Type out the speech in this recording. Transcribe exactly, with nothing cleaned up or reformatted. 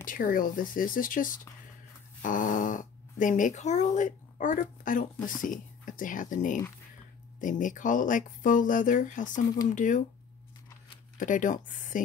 Material this is. It's just, uh, they may call it art. I don't, let's see if they have the name. They may call it like faux leather, how some of them do, but I don't think.